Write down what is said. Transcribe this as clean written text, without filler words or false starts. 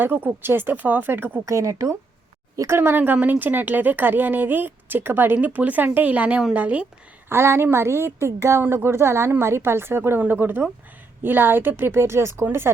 వరకు కుక్ చేస్తే పర్ఫెక్ట్గా కుక్ అయినట్టు. ఇక్కడ మనం గమనించినట్లయితే కర్రీ అనేది చిక్కబడింది. పులుసు అంటే ఇలానే ఉండాలి. అలా అని మరీ తిగ్గా ఉండకూడదు, అలా అని మరీ పలసగా కూడా ఉండకూడదు. ఇలా అయితే ప్రిపేర్ చేసుకోండి.